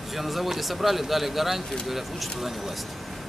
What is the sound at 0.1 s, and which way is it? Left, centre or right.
Speech, centre.